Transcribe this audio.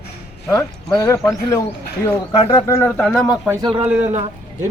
మా దగ్గర ఫండ్స్ లేవు. ఈ కాంట్రాక్టర్ అడిగితే అన్న మాకు పైసలు రాలేదన్నా.